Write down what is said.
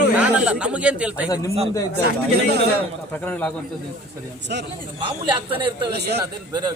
ನಾನಲ್ಲ, ನಮಗೇಂತ ಹೇಳ್ತಾ ಇದ್ದೀನಿ. ನಿಮ್ಮ ಮುಂದೆ ಇದ್ದಾಗ ಈ ರೀತಿಯ ಪ್ರಕರಣಗಳಾಗುವಂಥದ್ದು ಎಷ್ಟು ಸರಿ ಅಂತ? ಮಾಮೂಲಿ ಆಗ್ತಾನೆ ಇರ್ತವೆ, ಏನು ಅದೇನು ಬೇರೆ.